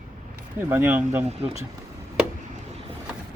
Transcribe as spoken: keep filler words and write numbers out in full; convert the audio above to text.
Chyba nie mam w domu kluczy.